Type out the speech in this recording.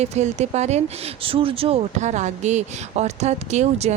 ফেলতে পারেন সূর্য ওঠার আগে, অর্থাৎ কেউ যেন।